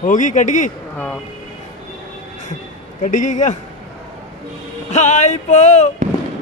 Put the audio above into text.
होगी कट गई? हाँ। कट गई क्या? हाई पो।